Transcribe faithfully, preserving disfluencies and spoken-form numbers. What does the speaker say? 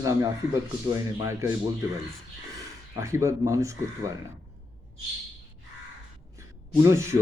আমি আশীর্বাদ করতে পারি না, মায়ের কাছে বলতে পারি। আশীর্বাদ মানুষ করতে পারে না। পুনশ্চ।